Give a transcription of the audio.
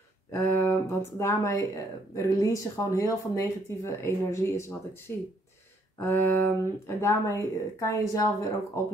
Want daarmee release je gewoon heel veel negatieve energie, is wat ik zie. En daarmee kan je jezelf weer ook op.